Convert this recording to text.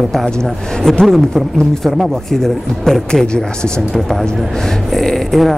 Pagina, eppure non mi fermavo a chiedere il perché girassi sempre pagina. Era